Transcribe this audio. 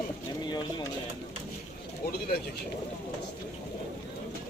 Demin gördüm onu yani. Orada değil erkek.